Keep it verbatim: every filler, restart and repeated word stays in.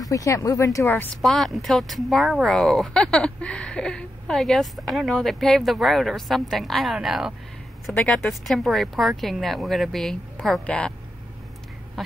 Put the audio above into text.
We can't move into our spot until tomorrow. I guess, I don't know, they paved the road or something. I don't know. So they got this temporary parking that we're gonna be parked at. I'll